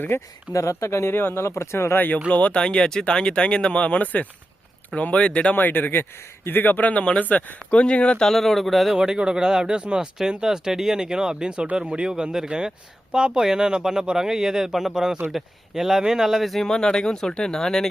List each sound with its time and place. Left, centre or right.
0.1 s speech: left
0.5 s speech: left
2.0 s a man's voice: left
2.6 s speech: centre
5.5 s a man's voice: left
8.3 s speech: centre
8.9 s speech: centre
16.6 s speech: centre